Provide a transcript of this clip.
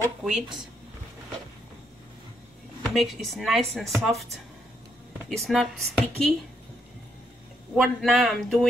Work with. Make it nice and soft. It's not sticky. What now I'm doing.